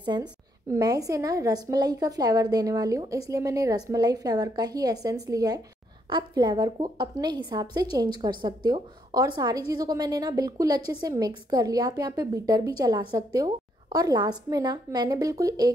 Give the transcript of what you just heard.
Essence. मैं इसे ना रसमलाई का फ्लेवर देने वाली हूँ, इसलिए मैंने रसमलाई फ्लेवर का ही एसेंस लिया है। आप फ्लेवर को अपने हिसाब से चेंज कर सकते हो। और सारी चीज़ों को मैंने ना बिल्कुल अच्छे से मिक्स कर लिया। आप यहाँ पे बीटर भी चला सकते हो। और लास्ट में ना मैंने बिल्कुल एक